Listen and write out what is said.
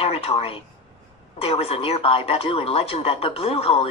Territory. There was a nearby Bedouin legend that the Blue Hole.